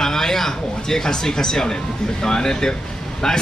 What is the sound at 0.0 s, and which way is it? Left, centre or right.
Speech, centre.